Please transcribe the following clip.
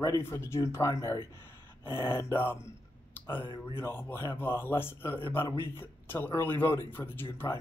Ready for the June primary, and we'll have less about a week till early voting for the June primary.